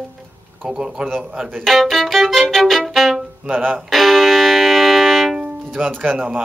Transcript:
これのアルペジオなら一番使うのはまあ。